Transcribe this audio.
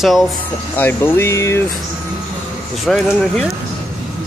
Itself, I believe, is right under here.